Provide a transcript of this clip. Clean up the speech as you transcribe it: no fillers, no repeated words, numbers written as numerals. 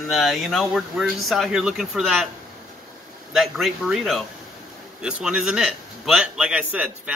You know, we're just out here looking for that great burrito. This one isn't it. But like I said,